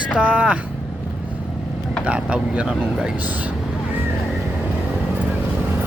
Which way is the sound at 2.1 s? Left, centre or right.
Centre.